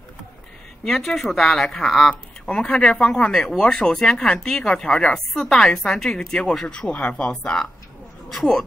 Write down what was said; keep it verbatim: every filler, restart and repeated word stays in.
你看这时候大家来看啊，我们看这方块内，我首先看第一个条件，四大于三，这个结果是 true 还是 false 啊？true。